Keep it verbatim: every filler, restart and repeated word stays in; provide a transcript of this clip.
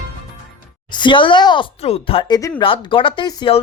শিয়ালদহে অস্ত্র উদ্ধার। এদিন রাত গড়াতেই শিয়ালদহ।